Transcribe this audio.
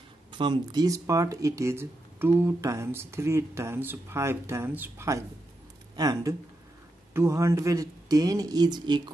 From this part it is 2 times 3 times 5 times 5, and 210 is equal.